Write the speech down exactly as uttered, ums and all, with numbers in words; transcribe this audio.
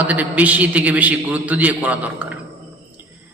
আমাদের বেশি থেকে বেশি গুরুত্ব দিয়ে করা দরকার।